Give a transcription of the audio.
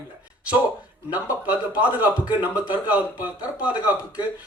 So நம்ம பாதுகாப்புக்கு, நம்ம தற்பாதுகாப்புக்கு.